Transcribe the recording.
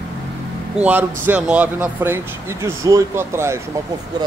Com aro 19 na frente e 18 atrás, uma configuração.